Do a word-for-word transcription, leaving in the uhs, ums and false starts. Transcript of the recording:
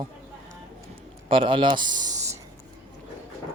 Par alas.